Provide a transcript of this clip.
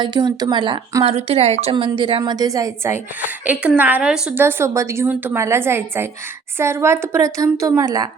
घेऊन तुम्हाला मारुतीरायाच्या मंदिरामध्ये जायचं आहे. एक नारळसुद्धा सोबत घेऊन तुम्हाला जायचं आहे. सर्वात प्रथम तुम्हाला.